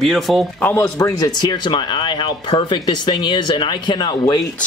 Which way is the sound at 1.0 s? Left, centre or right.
Left.